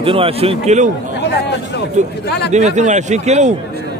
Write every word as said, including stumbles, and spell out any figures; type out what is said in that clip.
مئتين وعشرين كيلو، دي مئتين وعشرين كيلو.